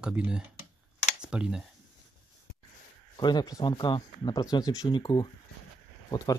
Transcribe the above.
Kabiny spaliny. Kolejna przesłanka na pracującym silniku. Po otwarciu.